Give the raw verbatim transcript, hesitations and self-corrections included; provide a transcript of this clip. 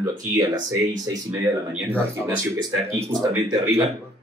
Aquí a las seis, seis y media de la mañana en el gimnasio que está aquí justamente arriba.